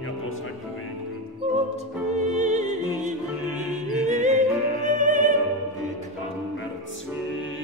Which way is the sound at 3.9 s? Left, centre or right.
Centre.